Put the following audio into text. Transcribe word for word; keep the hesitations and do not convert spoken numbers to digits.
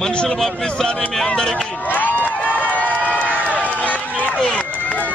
మనుషులు పంపిస్తానే మీ అందరికీ. మీకు.